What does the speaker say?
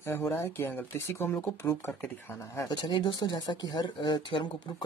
हो रहा है के एंगल। तो इसी को हम लोग को प्रूव करके दिखाना है। तो चलिए दोस्तों, जैसा कि हर थ्योरम को प्रूव।